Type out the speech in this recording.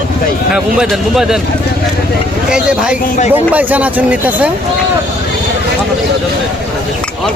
হ্যাঁ, মুম্বাই দেন, মুম্বাই দেন। এই যে ভাই বোম্বাই চানাচুর নিতেছে।